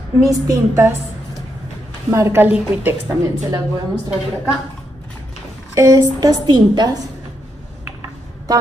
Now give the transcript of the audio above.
Mis tintas marca Liquitex también se las voy a mostrar por acá. Estas tintas.